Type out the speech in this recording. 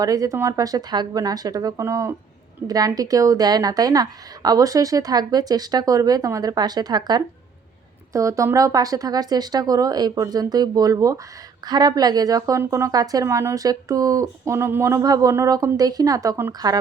পরে যে তোমার পাশে থাকবে না সেটা তো কোনো গ্যারান্টি কেউ দেয় না, তাই না? অবশ্যই সে থাকবে, চেষ্টা করবে তোমাদের পাশে থাকার। তো তোমরাও পাশে থাকার চেষ্টা করো, এই পর্যন্তই বলবো। খারাপ লাগে যখন কোনো কাছের মানুষ একটু মনোভাব অন্যরকম দেখি না, তখন খারাপ।